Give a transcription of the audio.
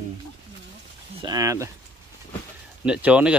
ស្អាតអ្នកចូលនេះ។